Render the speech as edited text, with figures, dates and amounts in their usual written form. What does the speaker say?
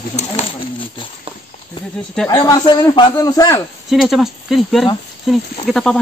Ayo Marcel ini bantu Marcel. Sini aja Mas, sini biarin. Sini kita papah.